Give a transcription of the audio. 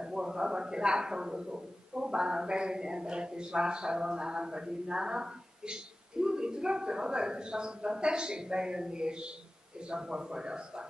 Volt az, aki látta, hogy ott próbálnak bejönni emberek és vásárolnának vagy innának, és Judit rögtön odajött, és azt mondta, tessék bejönni, és akkor fogyasztani.